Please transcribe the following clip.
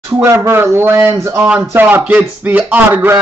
Whoever lands on top gets the autograph.